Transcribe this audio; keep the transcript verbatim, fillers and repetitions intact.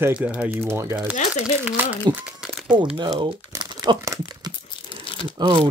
Take that how you want, guys. That's a hit and run. Oh, no. Oh, oh.